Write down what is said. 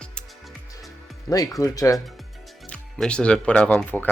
No i kurczę, myślę, że pora wam pokazać.